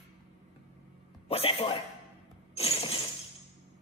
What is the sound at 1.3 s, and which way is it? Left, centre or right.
Speech, centre.